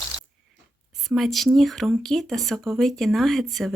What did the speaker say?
Смачні, хрумкі та соковиті нагетси.